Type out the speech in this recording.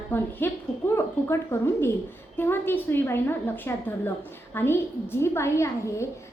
पण हे फुकट करून देईल. तेव्हा ती सुईबाईनं लक्षात धरलं आणि जी बाई आहे.